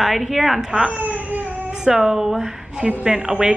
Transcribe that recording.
Here on top. So she's been awake.